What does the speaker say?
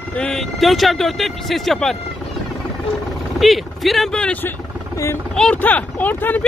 4x4'te ses yapar. İyi. Fren böyle ortanın bir